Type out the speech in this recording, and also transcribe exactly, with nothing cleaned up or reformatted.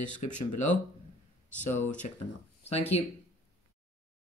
Description below, so check them out. Thank you.